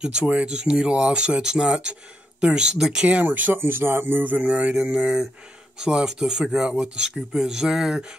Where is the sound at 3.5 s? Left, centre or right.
Right.